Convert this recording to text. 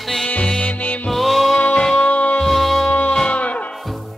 Anymore.